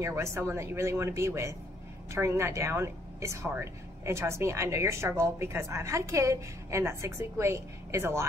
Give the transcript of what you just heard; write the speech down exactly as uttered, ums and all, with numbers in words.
You're with someone that you really want to be with, turning that down is hard. And trust me, I know your struggle because I've had a kid and that six week wait is a lot.